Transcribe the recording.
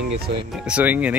सोएंगे। सोएंगे।